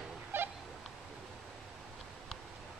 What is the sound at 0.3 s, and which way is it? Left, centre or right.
Goose, right.